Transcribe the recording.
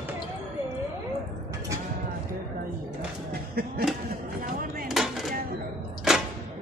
Ah, qué detalle, gracias. La orden, licenciado.